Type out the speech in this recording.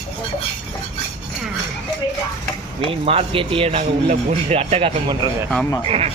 மீன் மார்க்கெட்டையே நாங்கள் உள்ளே போட்டு அட்டகாசம் பண்ணுறோங்க. ஆமாம்.